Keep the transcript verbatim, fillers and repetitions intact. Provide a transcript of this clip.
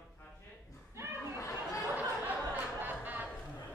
Touch it.